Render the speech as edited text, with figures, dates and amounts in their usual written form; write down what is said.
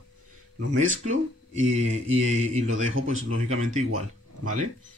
Lo mezclo y lo dejo pues lógicamente igual, ¿vale?